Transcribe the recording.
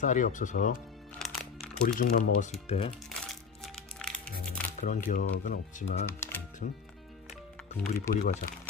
쌀이 없어서 보리죽만 먹었을 때 그런 기억은 없지만 아무튼 둥그리 보리과자.